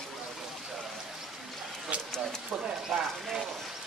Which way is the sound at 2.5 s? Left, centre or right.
Centre.